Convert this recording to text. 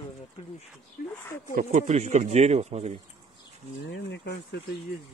Плющ. Плющ такой. Какой плющ? Как дерево, смотри. Не, мне кажется, это и есть.